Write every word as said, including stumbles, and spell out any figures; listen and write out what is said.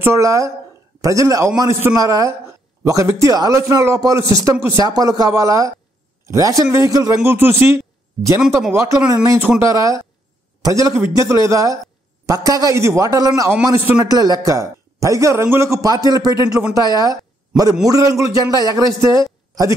పిచ్చోళ్ళ? ప్రజల్ని అవమానిస్తున్నారా? ఒక వ్యక్తి ఆలోచన లోపాలు సిస్టంకు శాపాలు కావాలా? రేషన్ వెహికల్ రంగులు చూసి జనం తమ ఓట్లను నిర్ణయించుకుంటారా? ప్రజలకు విజ్ఞత లేదా? పక్కాగా ఇది ఓటర్లను అవమానిస్తున్నట్లే లెక్క. పైగా రంగులకు పార్టీల పేటెంట్లు ఉంటాయా? మరి మూడు రంగుల జెండా ఎగరేస్తే అది